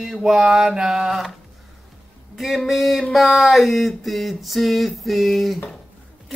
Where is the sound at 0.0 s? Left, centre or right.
Centre.